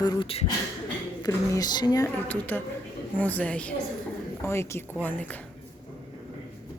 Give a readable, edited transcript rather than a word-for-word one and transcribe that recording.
Беруть приміщення і тут музей. Ой, який коник.